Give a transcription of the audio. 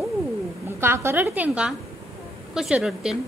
मग काका रडते का? कसे रडते?